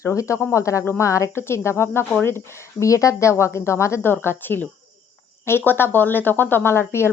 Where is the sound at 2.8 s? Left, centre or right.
Left.